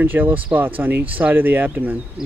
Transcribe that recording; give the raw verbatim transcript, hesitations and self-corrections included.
Yellow spots on each side of the abdomen.